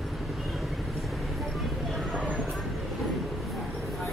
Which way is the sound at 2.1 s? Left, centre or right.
Centre.